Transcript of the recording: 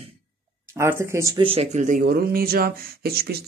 Artık hiçbir şekilde yorulmayacağım. Hiçbir.